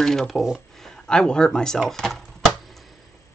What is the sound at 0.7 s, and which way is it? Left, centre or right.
Typewriter, centre.